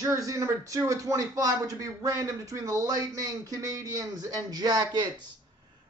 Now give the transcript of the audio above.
Jersey number 2 of 25, which will be random between the Lightning, Canadiens, and Jackets.